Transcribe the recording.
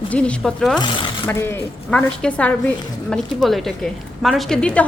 জিনিসপত্র মানে মানুষকে সার্ভি, মানে কি বলে এটাকে, মানুষকে দিতে।